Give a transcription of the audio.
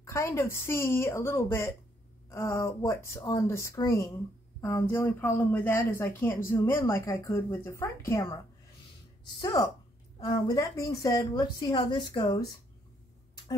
Kind of see a little bit what's on the screen. The only problem with that is I can't zoom in like I could with the front camera. So, with that being said, let's see how this goes. I